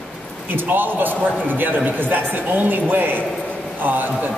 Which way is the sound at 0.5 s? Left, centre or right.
Right.